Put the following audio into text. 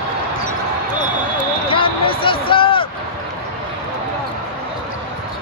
Can't miss a serve.